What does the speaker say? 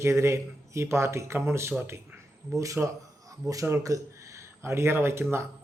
ക്കെതിരെ ഈ party, communist party, ബൂർഷ്വകൾക്ക് അടിയറ വയ്ക്കുന്ന.